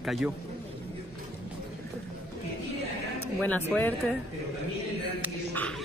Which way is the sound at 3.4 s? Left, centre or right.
Centre.